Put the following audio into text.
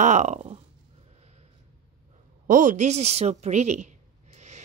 Wow. Oh, this is so pretty.